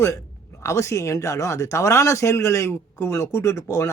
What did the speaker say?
அவசியம் என்றாலும் அது தவறான செயல்களை கூட்டுட்டு போகணும்.